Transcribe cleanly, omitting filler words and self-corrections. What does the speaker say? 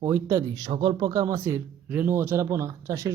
ও ইত্যাদি সকল প্রকার মাছের রেণু ও চারাপোনা চাষের।